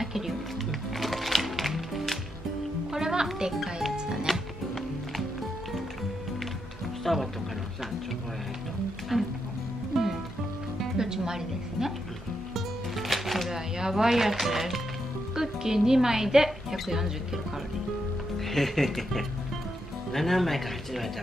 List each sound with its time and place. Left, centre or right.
0.7 s music: centre
2.9 s music: centre
3.3 s speech: centre
3.9 s music: centre
4.3 s music: centre
7.0 s speech: centre
9.1 s music: centre
11.0 s a woman's voice: centre
12.5 s music: centre
13.5 s speech: centre
18.4 s speech: centre